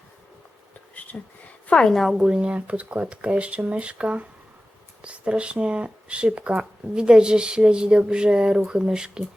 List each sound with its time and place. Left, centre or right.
0.9 s a sound: left
1.6 s a woman's voice: left
1.9 s a woman's voice: centre
2.2 s speech: centre